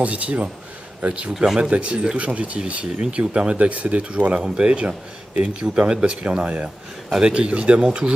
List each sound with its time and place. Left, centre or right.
0.0 s speech: right
1.3 s speech: centre
1.6 s speech: right
4.3 s speech: right
7.8 s speech: centre